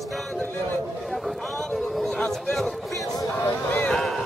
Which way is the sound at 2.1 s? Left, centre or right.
Centre.